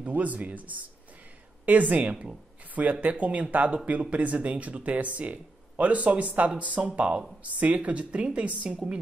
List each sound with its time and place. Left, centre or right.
0.1 s speech: right
7.4 s speech: right